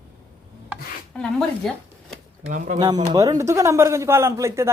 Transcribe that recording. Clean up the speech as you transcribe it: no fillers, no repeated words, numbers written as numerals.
Number ಇಜ್ಜಾ? Number ಉಂಟು ತುಕ, number ಕೊಂಚ ಕಾಲ್ ಅನ್ಪಲ ಇತ್ತೆ.